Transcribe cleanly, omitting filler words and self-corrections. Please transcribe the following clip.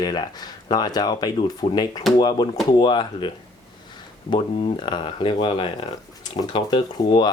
เลยแหละ เราอาจจะเอาไปดูดฝุ่นในครัวบนครัวหรือ บนเขาเรียกว่าอะไรอ่ะบนเคาน์เตอร์ครัว